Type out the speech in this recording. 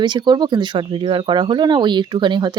ভেবেছি করবো, কিন্তু শর্ট ভিডিও আর করা হলো না। ওই একটুখানি হয়তো।